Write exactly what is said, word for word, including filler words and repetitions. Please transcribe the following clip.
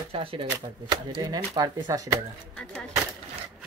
হচ্ছে আশি টাকা পার পিস, যেটাই নেন পার পিস আশি টাকা। আচ্ছা, আশি টাকা।